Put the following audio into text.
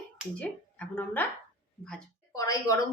এই যে এখন আমরা ভাজবো। কড়াই গরম।